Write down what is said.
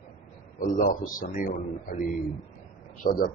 والله سميع عليم. صدق.